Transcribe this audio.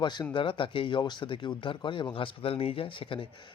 বাসিন্দারা তাকে এই অবস্থা থেকে উদ্ধার করে এবং হাসপাতালে নিয়ে যায়। সেখানে